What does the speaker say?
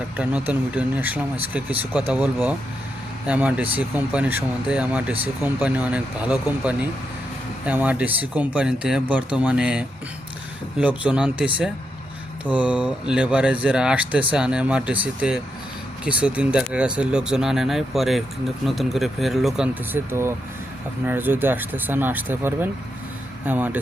একটা নতুন ভিডিও নিয়ে আসলাম। আজকে কিছু কথা বলবো এমআরডিসি কোম্পানি সম্বন্ধে। এমআরডিসি কোম্পানি অনেক ভালো কোম্পানি। এমআরডিসি কোম্পানিতে বর্তমানে লোকজন আনতেছে। তো লেবারে যারা আসতে চান এমআরডিসিতে, কিছুদিন দেখা গেছে লোকজন আনে নাই, পরে কিন্তু নতুন করে ফের লোক আনতেছে। তো আপনারা যদি আসতে চান আসতে পারবেন। এমআরডিসি।